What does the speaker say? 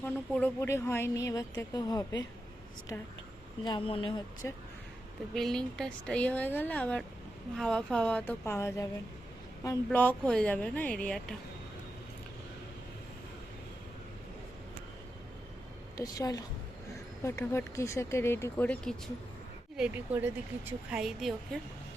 এখনও পুরোপুরি হয়নি, এবার থেকে হবে স্টার্ট যা মনে হচ্ছে। তো বিল্ডিংটা ইয়ে হয়ে গেলে আবার হাওয়া ফাওয়া তো পাওয়া যাবে না, কারণ ব্লক হয়ে যাবে না এরিয়াটা। তো চলো ফটাফট কিসাকে রেডি করে কিছু রেডি করে দিই, কিছু খাইয়ে দিই ওকে।